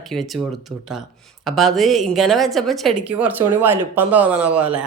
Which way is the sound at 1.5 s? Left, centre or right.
Centre.